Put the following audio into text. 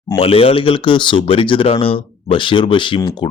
മലയാളികൾക്ക് സുപരിചിതരാണ് ബഷീർ ബഷിയും.